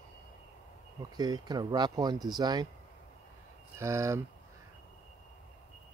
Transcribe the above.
Okay, kind of wrap-on design.